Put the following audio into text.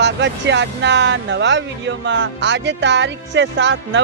સ્વાગત છે આજના નવા વિડીયોમાં. આજે તારીખ છે 7/9.